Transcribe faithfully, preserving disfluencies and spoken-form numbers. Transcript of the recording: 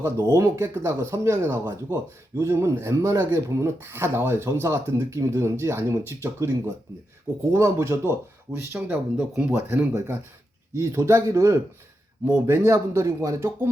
너무 깨끗하고 선명하게 나와가지고 요즘은 웬만하게 보면은 다 나와요. 전사 같은 느낌이 드는지 아니면 직접 그린 것 같은지. 그거만 보셔도 우리 시청자분들 공부가 되는 거니까 이 도자기를 뭐 매니아 분들이고 간에 조금.